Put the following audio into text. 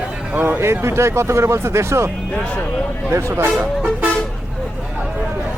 ও, এই দুইটাই কত করে বলছে? 150? 150 টাকা।